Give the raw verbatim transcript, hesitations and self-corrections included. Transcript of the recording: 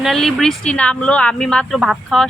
Finally বৃষ্টি নামলো। আমি মাত্র ভাত খাওয়া।